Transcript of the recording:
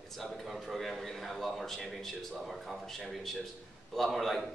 It's an up-and-coming program. We're going to have a lot more championships, a lot more conference championships, a lot more like